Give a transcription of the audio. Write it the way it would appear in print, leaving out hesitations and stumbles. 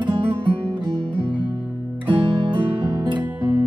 (no speech)